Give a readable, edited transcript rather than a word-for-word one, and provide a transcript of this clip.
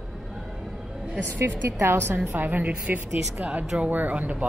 It's 50,550. It's got a drawer on the bottom.